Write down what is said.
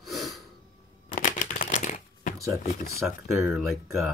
So that they can suck their, like,